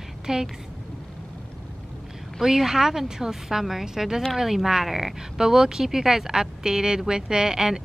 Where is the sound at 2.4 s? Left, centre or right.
Centre.